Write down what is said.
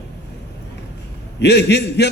हे हे हे.